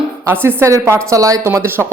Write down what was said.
আশিস স্যারের পাঠশালায় তোমাদের সকল।